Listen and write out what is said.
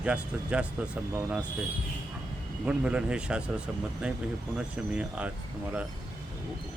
जास्तीत जास्त संभावना असते. गुणमिलन हे शास्त्रसंमत नाही, हे पुनश्च मी आज तुम्हाला.